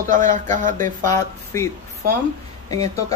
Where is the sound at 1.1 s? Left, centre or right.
Centre.